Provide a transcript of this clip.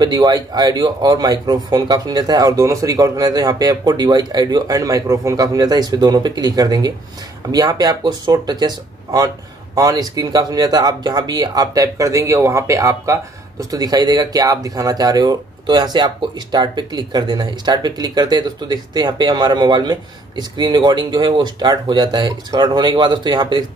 Device audio और microphone का option जाता है और दोनों से रिकॉर्ड करना है तो यहाँ पे आपको device audio and microphone का ऑप्शन जाता है, इस पर दोनों पे क्लिक कर देंगे। अब यहाँ पे आपको show touches on screen का ऑप्शन जाता है, आप जहाँ भी आप टाइप कर देंगे वहाँ पे आपका दोस्तों दिखाई देगा क्या आप दिखाना चाह रहे हो। तो यहाँ से आपको स्टार्ट पे क्लिक कर देना है। स्टार्ट पे क्लिक करते हैं दोस्तों देखते हैं यहाँ पे हमारा मोबाइल में स्क्रीन रिकॉर्डिंग जो है वो स्टार्ट हो जाता है। स्टार्ट होने के बाद दोस्तों यहाँ पे।